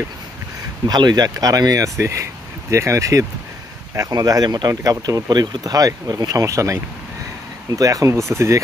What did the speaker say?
ভালোই যাক, আরামেই আছি। যেখানে শীত এখনও দেখা যায় মোটামুটি কাপড় চোপড় পরে ঘুরতে হয়, ওরকম সমস্যা নাই। কিন্তু এখন বুঝতেছি যে।